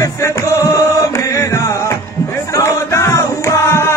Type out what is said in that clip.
से तो मेरा सौदा हुआ।